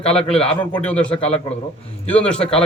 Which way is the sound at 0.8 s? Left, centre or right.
Centre.